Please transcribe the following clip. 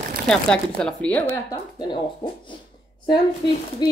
Kan jag säkert beställa fler och äta. Den är asgod. Sen fick vi